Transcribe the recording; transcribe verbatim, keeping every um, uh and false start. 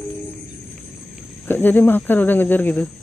Gak jadi makan, udah ngejar gitu.